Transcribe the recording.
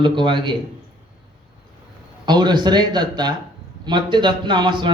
ಮೂಲಕವಾಗಿ ಅವ್ರ ಹೆಸರೇ ದತ್ತ, ಮತ್ತೆ ದತ್ತನಾಮಸ್ಮರಣೆ.